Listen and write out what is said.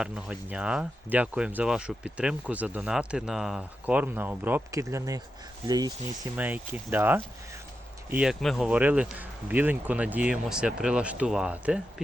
Гарного дня. Дякуємо за вашу підтримку, за донати на корм, на обробки для них, для їхньої сімейки. Да? І як ми говорили, біленьку надіємося прилаштувати.